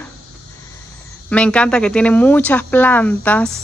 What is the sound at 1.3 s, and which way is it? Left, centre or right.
Speech, centre.